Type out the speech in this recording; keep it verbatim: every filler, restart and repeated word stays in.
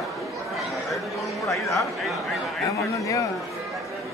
రెండు మూడు ఐదా?